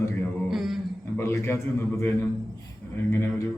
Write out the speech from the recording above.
അറിയാവോ, ഞാൻ പള്ളിക്കകത്ത് നിന്നപ്പോഴത്തേനും ഇങ്ങനെ ഒരു